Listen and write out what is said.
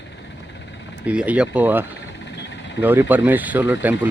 ఇది అయ్యప్ప గౌరీ పరమేశ్వరుల టెంపుల్.